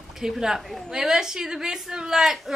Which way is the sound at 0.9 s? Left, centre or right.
Centre.